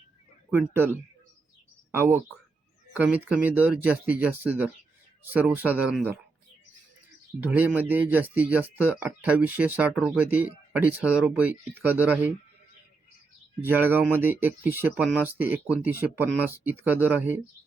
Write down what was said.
Quintal आवक, कमीत कमी दर, जास्तीत जास्त दर, सर्वसाधारण दर. धुळेमध्ये जास्तीत जास्त 2860 रुपये ते 2500 रुपये इतका दर आहे. जळगावमध्ये 3150 ते 2950 इतका दर आहे.